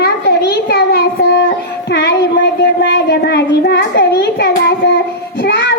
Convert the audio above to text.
भाकरीचा घास, थाळीमध्ये माझ्या भाजी भाकरीचा घास. श्रावण.